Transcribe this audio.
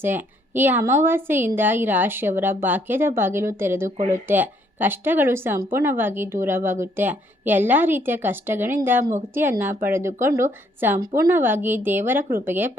ಈ ಅಮಾವಾಸ್ಯೆಯಿಂದ ಈ ರಾಶಿಯವರ ಭಾಗ್ಯದ ಬಾಗಿಲು ತೆರೆದುಕೊಳ್ಳುತ್ತೆ. ಕಷ್ಟಗಳು ಸಂಪೂರ್ಣವಾಗಿ ದೂರವಾಗುತ್ತೆ. ಎಲ್ಲ ರೀತಿಯ ಕಷ್ಟಗಳಿಂದ ಮುಕ್ತಿಯನ್ನು ಪಡೆದುಕೊಂಡು ಸಂಪೂರ್ಣವಾಗಿ ದೇವರ ಕೃಪೆಗೆ.